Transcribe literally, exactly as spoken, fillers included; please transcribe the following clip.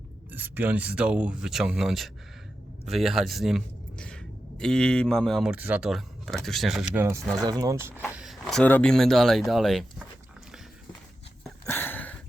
Spiąć z dołu, wyciągnąć, wyjechać z nim. I mamy amortyzator praktycznie rzecz biorąc na zewnątrz. Co robimy dalej? Dalej.